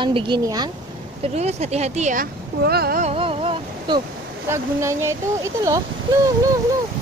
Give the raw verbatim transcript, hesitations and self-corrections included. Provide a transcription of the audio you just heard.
Beginian. Terus hati-hati ya. Wow, tuh lagunanya itu itu loh. Nuh, nuh, nuh.